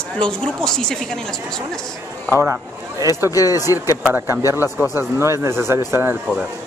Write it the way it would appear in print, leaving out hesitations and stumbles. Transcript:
Los grupos sí se fijan en las personas. Ahora, esto quiere decir que para cambiar las cosas no es necesario estar en el poder.